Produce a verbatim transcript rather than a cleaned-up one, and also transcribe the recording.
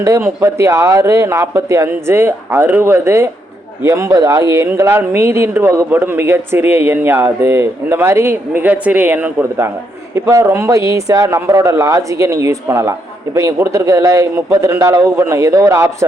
முப்பத்தி ஆறு, நாற்பத்தி அஞ்சு, அறுபது, எண்பது ஆகிய எண்களால் மீதியின்றி வகுப்படும் மிகச்சிறிய எண் யாது? இந்த மாதிரி மிகச்சிறிய எண்ணுன்னு கொடுத்துட்டாங்க. இப்போ ரொம்ப ஈஸியாக நம்பரோட லாஜிக்கை நீங்கள் யூஸ் பண்ணலாம். இப்போ இங்கே கொடுத்துருக்கிறதுல முப்பத்தி ரெண்டால் வகுப்படணும், ஏதோ ஒரு ஆப்ஷன்.